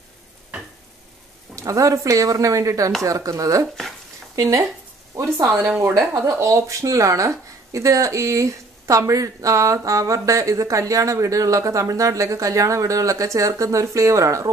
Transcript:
അതൊരു ഫ്ലേവറിന് വേണ്ടിയിട്ടാണ് ചേർക്കുന്നത്. പിന്നെ ഒരു സാധനം കൂടെ, അത് ഓപ്ഷണലാണ്. ഇത് ഈ തമിഴ് അവരുടെ ഇത് കല്യാണ വീടുകളിലൊക്കെ, തമിഴ്നാട്ടിലൊക്കെ കല്യാണ വീടുകളിലൊക്കെ ചേർക്കുന്ന ഒരു ഫ്ലേവറാണ്.